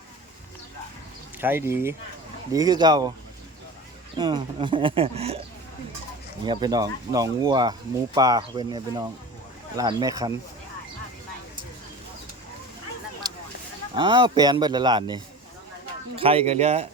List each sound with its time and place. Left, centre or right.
1.4 s speech: centre
4.2 s speech: centre
6.4 s speech: centre
13.2 s a sound: centre
13.9 s speech: centre